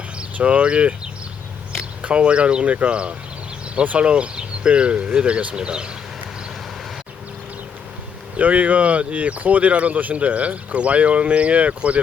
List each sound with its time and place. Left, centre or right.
0.3 s speech: right
2.0 s speech: right
8.4 s speech: right